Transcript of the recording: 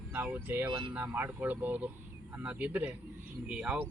ನಾವು ಜಯವನ್ನು ಮಾಡ್ಕೊಳ್ಬೋದು ಅನ್ನೋದಿದ್ದರೆ ನಿಮಗೆ ಯಾವ.